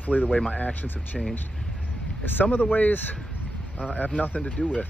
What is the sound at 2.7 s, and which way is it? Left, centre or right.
Speech, left.